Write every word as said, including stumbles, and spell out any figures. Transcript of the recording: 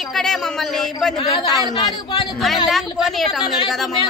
ఇక్కడే మమ్మల్ని ఇబ్బంది పెడతా ఉన్నారు. ఆయన దాకా పోనీయటం లేదు కదా మమ్మల్ని.